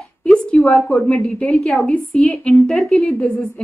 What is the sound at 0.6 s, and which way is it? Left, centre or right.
A woman's voice, centre.